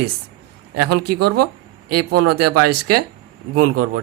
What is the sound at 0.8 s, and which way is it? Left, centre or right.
Speech, right.